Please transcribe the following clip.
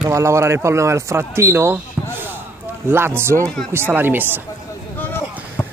Prova a lavorare il pallone al Frattino. Lazzo conquista la rimessa.